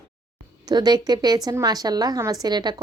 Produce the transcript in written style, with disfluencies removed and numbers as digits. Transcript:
তো দেখতে পেয়েছেন মাশাআল্লাহ আমার ছেলেটা।